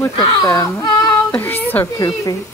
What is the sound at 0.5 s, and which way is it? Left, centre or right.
Speech, left.